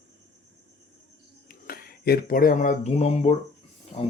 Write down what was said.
এরপরে আমরা 2 নম্বর।